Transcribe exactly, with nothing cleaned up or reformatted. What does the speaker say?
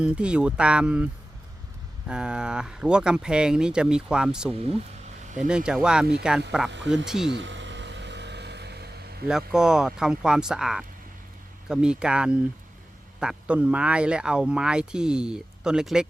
ที่อยู่ตาม รั้วกำแพงนี้จะมีความสูง แต่เนื่องจากว่ามีการปรับพื้นที่ แล้วก็ทำความสะอาด ก็มีการ ตัดต้นไม้และเอาไม้ที่ต้นเล็ก